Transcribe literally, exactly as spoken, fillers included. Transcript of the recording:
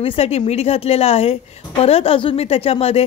चवीसाठी मीठ घातलेलं आहे. परत अजून मी त्याच्यामध्ये.